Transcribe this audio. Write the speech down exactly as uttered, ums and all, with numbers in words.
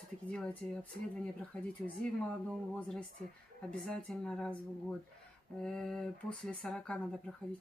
Все-таки делать обследование, проходить УЗИ в молодом возрасте обязательно раз в год. После сорока надо проходить.